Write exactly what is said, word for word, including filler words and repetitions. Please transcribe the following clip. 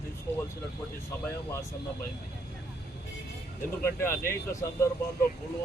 తీసుకోవాల్సినటువంటి సమయం ఆసన్నమైంది. ఎందుకంటే అనేక సందర్భాల్లో.